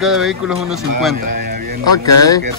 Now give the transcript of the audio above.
De vehículos 1.50. Ok.